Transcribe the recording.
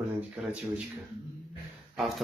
Декоративочка. Автор.